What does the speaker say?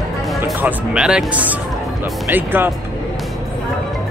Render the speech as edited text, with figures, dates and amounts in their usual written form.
The cosmetics, the makeup.